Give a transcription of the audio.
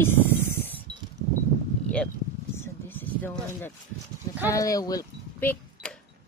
Yep. So this is the one that Natalia will pick.